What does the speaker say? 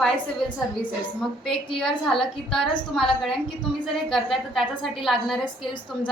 Why civil services? मग ते clear झालं की तरच तुम्हाला कळेल की तुम्ही जर हे करताय तर त्याच्यासाठी लागणारे स्किल्स तुमच्या.